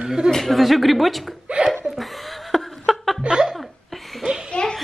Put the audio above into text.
Это еще грибочек?